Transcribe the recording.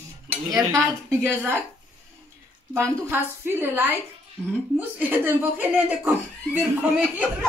Er hat gesagt, wenn du hast viele Like, muss jeden Wochenende kommen. Wir kommen hier.